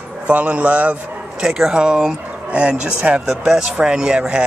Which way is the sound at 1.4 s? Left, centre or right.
Centre.